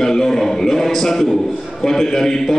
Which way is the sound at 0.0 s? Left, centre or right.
Centre.